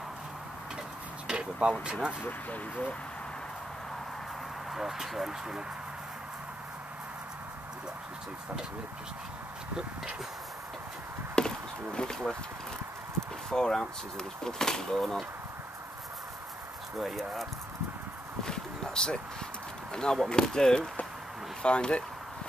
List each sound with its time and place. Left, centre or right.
1.2 s speech: centre
2.2 s speech: left
4.7 s speech: centre
11.3 s chop: centre
13.5 s speech: centre
17.0 s speech: centre
18.4 s a sound: centre
19.9 s speech: centre